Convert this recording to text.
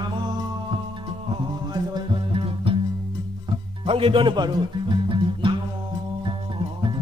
An k'i dɔɔni baro.